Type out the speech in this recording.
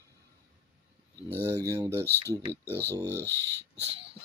Yeah, again with that stupid SOS.